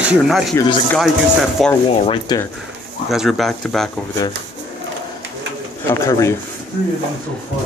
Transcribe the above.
Here, not here. There's a guy against that far wall right there. You guys are back to back over there. I'll cover you.